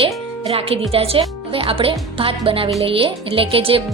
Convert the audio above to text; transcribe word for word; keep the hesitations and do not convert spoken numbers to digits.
રાખી દીધા છે. હવે આપણે ભાત બનાવી લઈએ, એટલે કે જે.